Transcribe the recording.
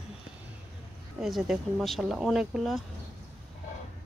এই যে দেখুন মাশাআল্লাহ অনেকগুলা।